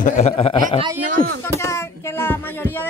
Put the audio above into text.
Ahí en que la mayoría de